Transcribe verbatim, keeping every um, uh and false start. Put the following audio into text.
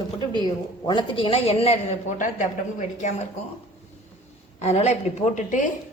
போட்டு இப்படி உணர்த்திட்டிங்கன்னா எண்ணெய் போட்டால் டப்பு டப்புன்னு வெடிக்காமல் இருக்கும். அதனால் இப்படி போட்டுட்டு.